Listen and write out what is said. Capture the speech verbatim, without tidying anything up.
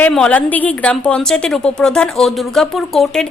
মলানদিঘি গ্রাম পঞ্চায়েতের উপপ্রধান ও দুর্গাপুর কোর্টের।